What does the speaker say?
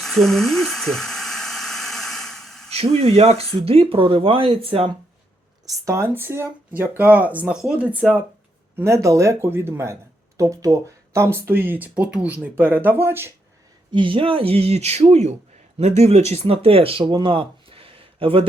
В цьому місці чую, як сюди проривається станція, яка знаходиться недалеко від мене. Тобто там стоїть потужний передавач, і я її чую, не дивлячись на те, що вона веде.